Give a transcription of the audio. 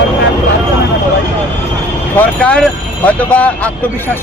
সরকার হয়তোবা আত্মবিশ্বাস।